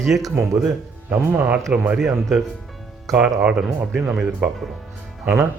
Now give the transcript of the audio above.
இயக்கும் போது நம்ம ஆட்டுற மாதிரி அந்த கார் ஆடணும் அப்படின்னு நம்ம எதிர்பார்க்குறோம். ஆனால்